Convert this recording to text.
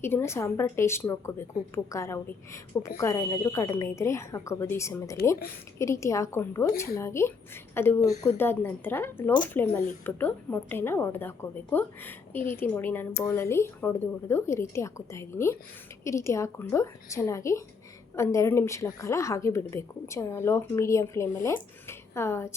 ಇದನ್ನು ಸಾಂಬಾರು ಟೇಸ್ಟ್ ನೋಡ್ಕೋಬೇಕು. ಉಪ್ಪು ಖಾರ ಹುಳಿ, ಉಪ್ಪು ಖಾರ ಏನಾದರೂ ಕಡಿಮೆ ಇದ್ದರೆ ಹಾಕ್ಕೋಬೋದು ಈ ಸಮಯದಲ್ಲಿ. ಈ ರೀತಿ ಹಾಕ್ಕೊಂಡು ಚೆನ್ನಾಗಿ ಅದು ಕುದ್ದಾದ ನಂತರ ಲೋ ಫ್ಲೇಮಲ್ಲಿ ಇಟ್ಬಿಟ್ಟು ಮೊಟ್ಟೆನ ಒಡೆದು ಹಾಕ್ಕೋಬೇಕು. ಈ ರೀತಿ ನೋಡಿ, ನಾನು ಬೌಲಲ್ಲಿ ಒಡೆದು ಒಡೆದು ಈ ರೀತಿ ಹಾಕೋತಾ ಇದ್ದೀನಿ. ಈ ರೀತಿ ಹಾಕ್ಕೊಂಡು ಚೆನ್ನಾಗಿ ಒಂದೆರಡು ನಿಮಿಷಗಳ ಕಾಲ ಹಾಗೆ ಬಿಡಬೇಕು. ಲೋ ಮೀಡಿಯಮ್ ಫ್ಲೇಮಲ್ಲೇ.